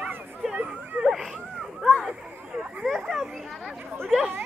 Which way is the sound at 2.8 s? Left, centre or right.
Centre.